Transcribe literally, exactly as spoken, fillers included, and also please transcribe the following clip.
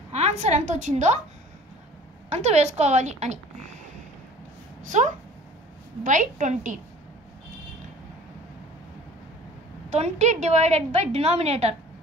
Answer ఎంత వచ్చిందో అంత వేసుకోవాలి అని. So by twenty, twenty divided by denominator.